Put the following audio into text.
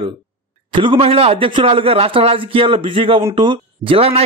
తెలుగు మహిళా అధ్యక్షురాలుగా రాష్ట్ర రాజకీయాల్లో బిజీగా ఉంటూ జిల్లా